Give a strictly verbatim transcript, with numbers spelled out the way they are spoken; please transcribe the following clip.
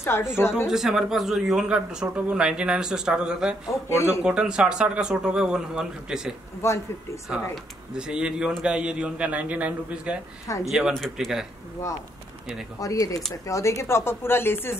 Start हो जाता है? जैसे हमारे पास जो रियोन का शॉर्ट टॉप वो नाइनटी नाइन से स्टार्ट हो जाता है। और जो कॉटन साठ साठ का शॉर्ट टॉप है वो वन फिफ्टी से। वन फिफ्टी से, हाँ। जैसे ये रियोन का है, ये रियोन का ninety nine rupees का है, हाँ, ये वन फिफ्टी का है। वाह, ये देखो। और ये देख सकते हो, और देखिए प्रॉपर पूरा लेसेस।